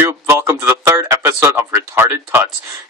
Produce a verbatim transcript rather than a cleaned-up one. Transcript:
Welcome to the third episode of Retarded Tuts.